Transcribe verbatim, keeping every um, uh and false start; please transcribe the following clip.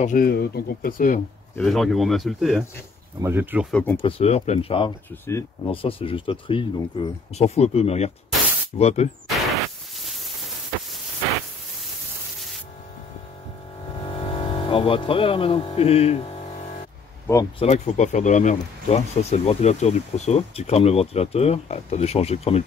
Charger ton compresseur. Il y a des gens qui vont m'insulter, hein. Moi j'ai toujours fait au compresseur, pleine charge, ceci. Non, ça c'est juste un tri, donc euh, on s'en fout un peu, mais regarde. Tu vois un peu? Ah, on voit à travers là maintenant. Bon, c'est là qu'il faut pas faire de la merde. Tu vois, ça c'est le ventilateur du proso. Tu crames le ventilateur, ah, t'as des chances de cramer le